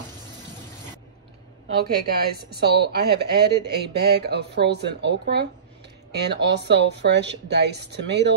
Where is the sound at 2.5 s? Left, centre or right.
Right.